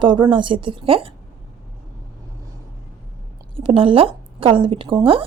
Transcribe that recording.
பவுடரும் நான் சேர்த்துக்கிருக்கேன். இப்போ நல்லா கலந்து விட்டுக்கோங்க.